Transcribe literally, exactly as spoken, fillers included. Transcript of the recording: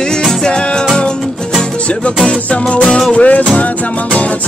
Town. Silver across the summer, well, where's my time? I'm gonna.